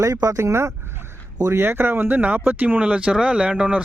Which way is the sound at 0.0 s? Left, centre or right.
Right.